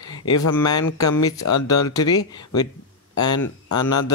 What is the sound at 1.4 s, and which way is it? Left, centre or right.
Speech, left.